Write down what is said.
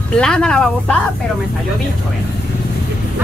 Plana la babosada, pero me salió bicho, ¿verdad?